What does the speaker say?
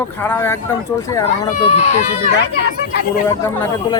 খারাপ একদম চলছে, আর আমরা তো ঘুরতে এসেছি, পুরো একদম নাকের তোলায়।